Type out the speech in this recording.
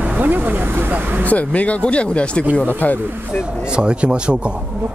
ゴニャゴニャっていうか。そうや、目がゴニャゴニャしてくるようなタイル。さあ行きましょうか。